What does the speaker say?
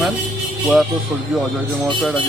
প্রয়াত স্বর্গীয় অজয় দে মহাশয়ের আজ।